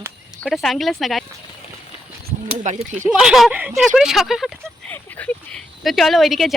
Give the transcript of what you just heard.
ওটা সানগ্লাস না গায়ে? সানগ্লাস বাড়িতে থুয়েছি। এখনই সকাল এখনই। তো চলো ওইদিকে।